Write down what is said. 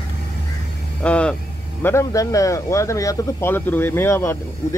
Madam දැන් ඔයා දැන් මේ අතරත පළතුරු මේවා උදේ.